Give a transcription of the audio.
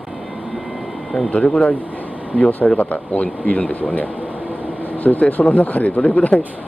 どれぐらい利用される方いるんでしょうね。そしてその中でどれぐらい